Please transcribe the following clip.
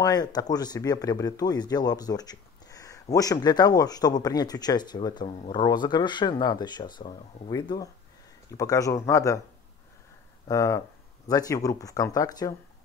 Мае такой же себе приобрету и сделаю обзорчик. В общем, для того, чтобы принять участие в этом розыгрыше, надо, сейчас выйду и покажу, надо зайти в группу ВКонтакте.